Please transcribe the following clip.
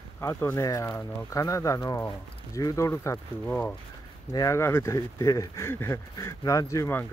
あとね、カナダの10ドル札を値上がると言って何十万。